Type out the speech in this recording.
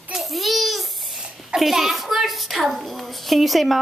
These backwards tummies. Can you say